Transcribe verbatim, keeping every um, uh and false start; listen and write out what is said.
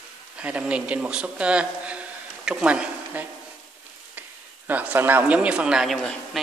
hai trăm nghìn trên một suất uh, trúc mành đấy. Rồi, phần nào cũng giống như phần nào nha mọi người.